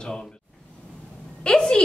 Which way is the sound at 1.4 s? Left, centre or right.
Centre.